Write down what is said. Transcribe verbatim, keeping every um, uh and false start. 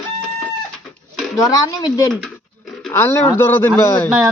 ধরা আনি দেন। আনলিমিট ধরা দিন ভাই। নাই।